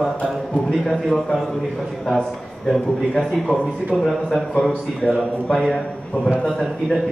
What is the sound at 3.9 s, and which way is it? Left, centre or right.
A man's voice, centre.